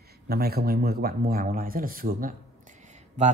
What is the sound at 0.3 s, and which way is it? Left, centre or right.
Speech, right.